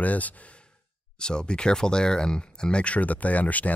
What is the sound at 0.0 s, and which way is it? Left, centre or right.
Speech, left.